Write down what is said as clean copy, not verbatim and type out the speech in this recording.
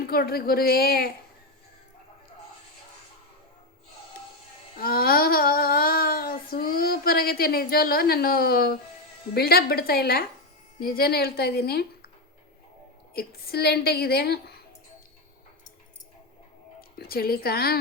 ಕೊಡ್ರಿ ಗುರುವೇ. ಆಹಾ, ಸೂಪರ್ ಆಗೈತೆ ನಿಜವಲ್ಲೂ. ನಾನು ಬಿಲ್ಡಪ್ ಬಿಡ್ತಾ ಇಲ್ಲ, ನಿಜನೇ ಹೇಳ್ತಾ ಇದ್ದೀನಿ. ಎಕ್ಸಲೆಂಟಾಗಿದೆ. ಚಳಿಕಾ.